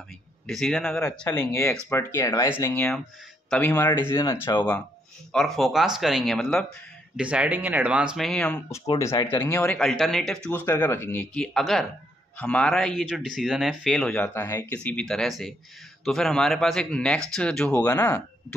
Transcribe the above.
भाई डिसीजन अगर अच्छा लेंगे, एक्सपर्ट की एडवाइस लेंगे हम, तभी हमारा डिसीजन अच्छा होगा। और फोरकास्ट करेंगे, मतलब deciding in advance में ही हम उसको डिसाइड करेंगे और एक अल्टरनेटिव चूज़ करके रखेंगे कि अगर हमारा ये जो डिसीजन है फेल हो जाता है किसी भी तरह से, तो फिर हमारे पास एक नेक्स्ट जो होगा ना।